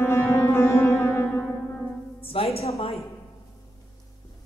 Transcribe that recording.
2. Mai.